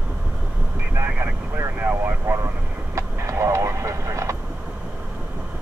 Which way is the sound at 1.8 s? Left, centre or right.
Right.